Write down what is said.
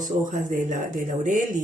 Hojas de laurel.